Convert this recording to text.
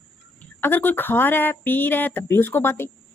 अगर कोई खा रहा है, पी रहा है, तब भी उसको बातें।